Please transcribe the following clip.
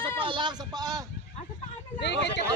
Sa paa lang, sa paa. Ah, sa paa na lang.